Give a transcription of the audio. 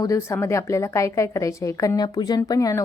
दिवसामध्ये आपल्याला काय काय करायचे आहे. कन्यापूजन पण या 9